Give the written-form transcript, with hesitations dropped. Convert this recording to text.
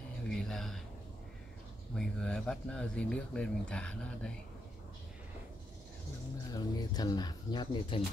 Vì là mình vừa bắt nó ở dưới nước lên mình thả nó ở đây. Đúng là như thần là nhát như thần.